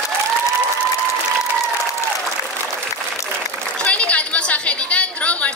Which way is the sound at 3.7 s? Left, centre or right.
Centre.